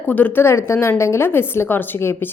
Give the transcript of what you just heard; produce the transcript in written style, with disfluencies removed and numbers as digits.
കുതിർത്തതെടുത്തെന്നുണ്ടെങ്കിൽ whistle കുറച്ച് കേൾപ്പിച്ച്.